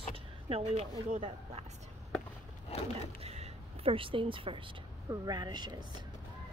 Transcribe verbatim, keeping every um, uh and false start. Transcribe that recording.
No, we won't. We'll go with that last. Okay. First things first, radishes.